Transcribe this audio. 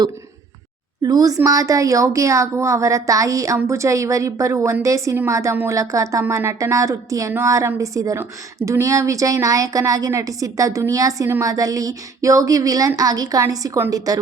Loose ಮಾದ ಯೋಗಿ ಹಾಗೂ ಅವರ ತಾಯಿ ಅಂಬುಜಾ ಇವರಿಬ್ಬರು ಒಂದೇ ಸಿನಿಮಾದ ಮೂಲಕ ತಮ್ಮ ನಟನಾ ವೃತ್ತಿಯನ್ನು ಆರಂಭಿಸಿದರು. ದುನಿಯಾ ವಿಜಯ್ ನಾಯಕನಾಗಿ ನಟಿಸಿದ್ದ ದುನಿಯಾ ಸಿನಿಮಾದಲ್ಲಿ ಯೋಗಿ ವಿಲನ್ ಆಗಿ ಕಾಣಿಸಿಕೊಂಡಿದ್ದರು.